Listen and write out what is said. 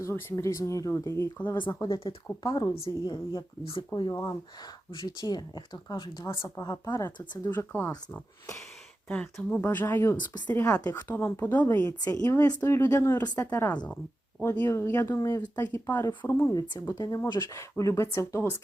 Зовсім різні люди. І коли ви знаходите таку пару, з якою вам в житті, як то кажуть, два сапога пара, то це дуже класно. Так, тому бажаю спостерігати, хто вам подобається, і ви з тою людиною ростете разом. От я думаю, такі пари формуються, бо ти не можеш влюбитися в того, з